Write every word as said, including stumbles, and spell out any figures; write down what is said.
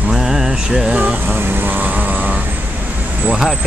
ما شاء الله. وهكذا.